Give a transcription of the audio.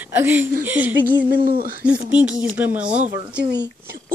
Okay. Miss Biggie's been Miss Binky's been my lover. Stewie.